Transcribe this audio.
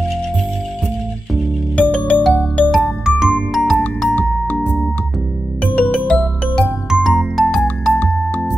(no speech)